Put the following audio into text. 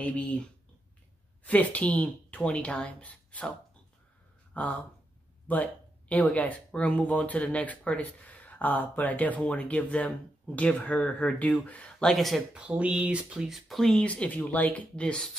Maybe 15, 20 times. So, but anyway, guys, we're going to move on to the next artist. But I definitely want to give her her due. Like I said, please, please, please, if you like this